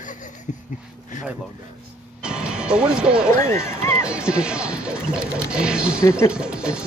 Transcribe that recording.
Hello, guys. But what is going on?